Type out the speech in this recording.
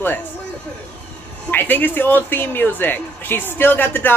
I think it's the old theme music. She's still got the